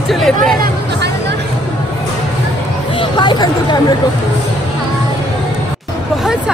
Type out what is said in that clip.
लेते हैं। हाय कर दो कैमरे को। बहुत।